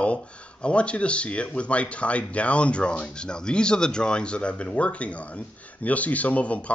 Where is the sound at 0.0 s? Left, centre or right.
Left.